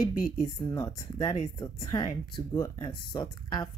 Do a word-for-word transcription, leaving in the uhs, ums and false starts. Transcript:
Maybe it's not. That is the time to go and sort after.